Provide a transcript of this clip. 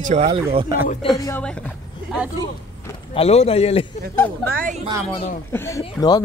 Hecho algo. No, usted dio, ve. Así. Aló, Nayeli. Bye. Vámonos. No.